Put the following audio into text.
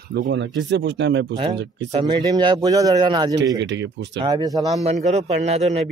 रुको ना, किससे पूछना है? मैं पूछता हूँ किससे? कमेटी में जाके पूछो दरगाह नाजिम। ठीक है, ठीक है, पूछते हैं। हाँ, अभी सलाम बंद करो, पढ़ना है तो नबी।